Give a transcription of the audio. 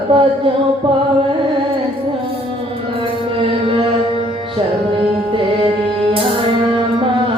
جیو پاوے تیو رکھ لے، شرنی تیری آیا۔